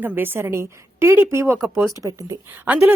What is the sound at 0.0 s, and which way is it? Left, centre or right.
Speech, right.